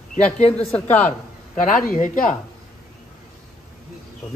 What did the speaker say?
या केंद्र सरकार करा रही है क्या? तो।